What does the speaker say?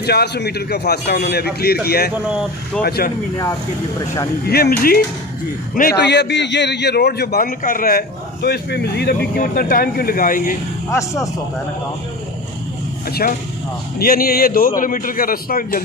400 metre का फासला उन्होंने अभी क्लियर किया है। 2-3 महीने आपके लिए परेशानी। ये मजीद नहीं तो ये अभी ये रोड जो बंद कर रहा है तो इस पे मजीद अभी क्यों इतना टाइम क्यों लगाएंगे? आस्ता आस्ता होता है ना काम। अच्छा, हाँ। यानी ये 2 किलोमीटर का रास्ता।